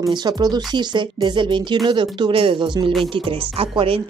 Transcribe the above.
Comenzó a producirse desde el 21 de octubre de 2023, a 40